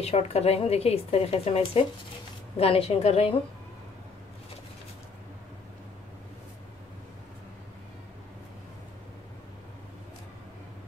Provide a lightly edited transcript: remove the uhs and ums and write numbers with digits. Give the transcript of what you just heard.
Short कर रही हूँ। देखिए इस तरीके से मैं इसे गार्निशिंग कर रही हूँ।